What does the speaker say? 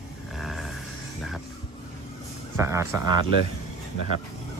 นะครับ สะอาดสะอาดเลยนะครับ